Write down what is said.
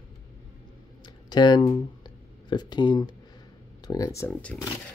10, 15, 29, 17.